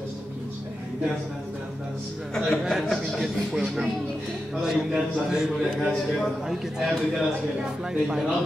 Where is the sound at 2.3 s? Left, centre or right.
Centre.